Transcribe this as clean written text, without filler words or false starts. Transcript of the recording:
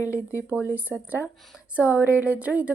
ಹೇಳಿದ್ವಿ ಪೊಲೀಸ್ ಹತ್ರ. ಸೊ ಅವ್ರು ಹೇಳಿದರು ಇದು.